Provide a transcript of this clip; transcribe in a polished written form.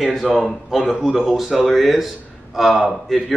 Depends on who the wholesaler is. If you're